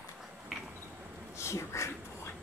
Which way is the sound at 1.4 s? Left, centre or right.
Left.